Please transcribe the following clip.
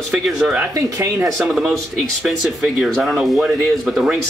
Figures are, I think Kane has some of the most expensive figures. I don't know what it is, but the ring